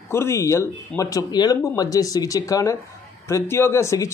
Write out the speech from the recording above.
குருதியியல் மற்றும் எலும்பு மஜ்ஜை சிகிச்சைக்கான பிரத்யேக சிகிச்சை.